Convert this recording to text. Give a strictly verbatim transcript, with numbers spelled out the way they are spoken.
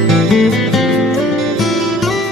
(no speech)